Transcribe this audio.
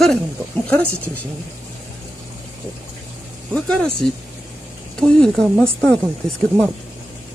辛いほんと。もうからし中心に。和からしというよりかはマスタードですけど、まあ。